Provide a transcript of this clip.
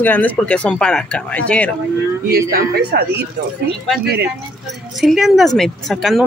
Grandes porque son para caballero. Y están pesaditos, ¿sí? Miren. Silvia, andas sacando.